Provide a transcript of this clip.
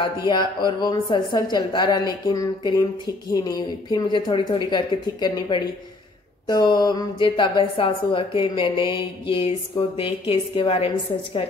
दिया और वो मुसलसल चलता रहा, लेकिन क्रीम थिक ही नहीं हुई। फिर मुझे थोड़ी थोड़ी करके थिक करनी पड़ी। तो मुझे तब एहसास हुआ कि मैंने ये इसको देख के इसके बारे में सर्च कर।